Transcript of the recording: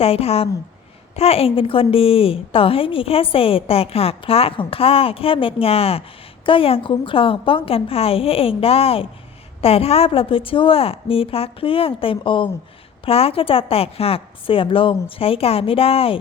ใจทำ ถ้าเองเป็นคนดี ต่อให้มีแค่เศษแตกหักพระของข้าแค่เม็ดงา ก็ยังคุ้มครองป้องกันภัยให้เองได้ แต่ถ้าประพฤติชั่วมีพระเครื่องเต็มองค์ พระก็จะแตกหักเสื่อมลงใช้การไม่ได้